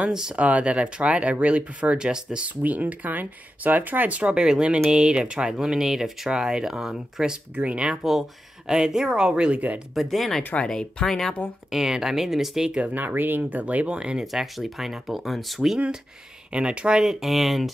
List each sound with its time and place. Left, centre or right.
0.0 s speech: centre
2.6 s speech: right
4.3 s speech: centre
7.5 s speech: right
8.0 s speech: centre
9.9 s speech: centre
10.5 s speech: centre
11.1 s speech: centre
11.7 s speech: centre
12.9 s speech: right
13.9 s speech: centre
14.2 s speech: centre
16.5 s speech: right
17.0 s speech: centre